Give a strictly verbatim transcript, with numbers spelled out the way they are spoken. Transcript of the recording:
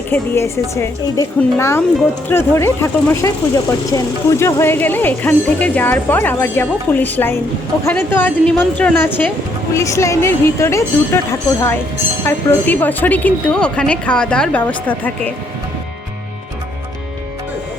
রেখে দিয়ে এসেছে। এই দেখুন, নাম গোত্র ধরে ঠাকুরমশাই পুজো করছেন। পুজো হয়ে গেলে এখান থেকে যাওয়ার পর আবার যাব পুলিশ লাইন। ওখানে তো আজ নিমন্ত্রণ আছে। পুলিশ লাইনের ভিতরে দুটো ঠাকুর হয়, আর প্রতি বছরই কিন্তু ওখানে খাওয়া দাওয়ার ব্যবস্থা থাকে।